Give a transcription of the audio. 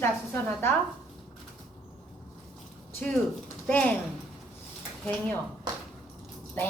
수선하다. To bang, bang이요.